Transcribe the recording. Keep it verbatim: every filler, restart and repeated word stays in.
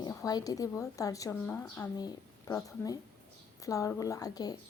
হোয়াইটই দিব, তার জন্য আমি প্রথমে ফ্লাওয়ারগুলো আগে।